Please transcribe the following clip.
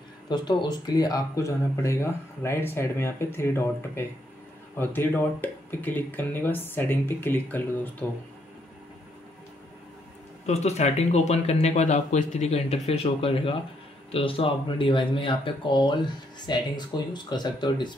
दोस्तों उसके लिए आपको जाना पड़ेगा राइट साइड में यहाँ पे थ्री डॉट पे, और थ्री डॉट पे क्लिक करने के बाद सेटिंग पे क्लिक कर लो दोस्तों। दोस्तों सेटिंग को ओपन करने के बाद आपको इस तरीके का इंटरफेस शो करेगा। तो दोस्तों आप अपने डिवाइस में यहाँ पे कॉल सेटिंग्स को यूज़ कर सकते हो।